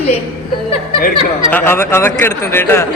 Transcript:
അതൊക്കെ എടുത്തിട്ടുണ്ട് കേട്ടാ.